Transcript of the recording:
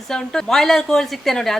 ಸಹ ಉಂಟು. ಬಾಯ್ಲರ್ ಕೋಳಿ ಸಿಗ್ತದೆ ನೋಡಿ.